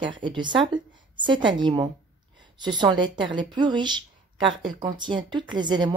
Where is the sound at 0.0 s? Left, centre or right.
Right.